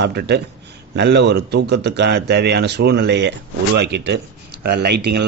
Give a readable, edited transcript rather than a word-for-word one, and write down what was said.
சாப்பிட்டுட்டு நல்ல ஒரு தூக்கத்துக்கான தேவையான சூழ்நிலையை உருவாக்கிட்டு, அதாவது லைட்டிங்கெல்லாம்.